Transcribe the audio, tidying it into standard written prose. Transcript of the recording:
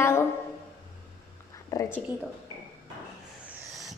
Lado, re chiquito.